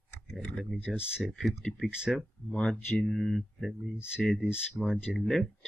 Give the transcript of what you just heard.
And let me just say 50 pixel. Margin, let me say this margin left.